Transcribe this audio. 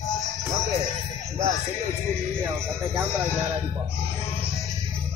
Okay, இந்த cell வச்சுக்க நீ அவன் கரெக்டாக கேமரா நேரம் அடிப்பான்.